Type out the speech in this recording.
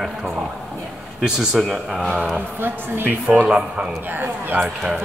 Nakhon. Yeah. This is an before Lampang. Yeah. Okay.